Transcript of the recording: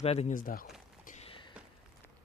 Зведені з даху.